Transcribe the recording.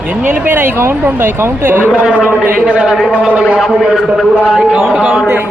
ఎన్ని వెళ్ళిపోయినా ఈ కౌంట్ ఉంటాయి, కౌంట్ 9వ రౌండ్ 2250 అడుగుల దూరాన్ని కౌంట్ కౌంటే.